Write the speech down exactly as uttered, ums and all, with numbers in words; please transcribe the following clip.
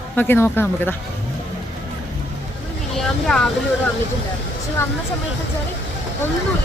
Okay, നോക്കാം നമുക്കിതാ. മിനിയാന്ന് രാവിലെ ഇവിടെ വന്നിട്ടുണ്ടായിരുന്നു. പക്ഷെ വന്ന സമയത്ത് വെച്ചാൽ ഒന്നുമില്ല.